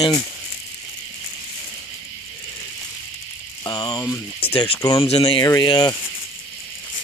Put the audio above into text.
There's storms in the area.